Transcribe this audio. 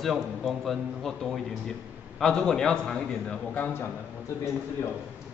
是用5公分或多一点点。啊，如果你要长一点的，我刚刚讲的，我这边是有。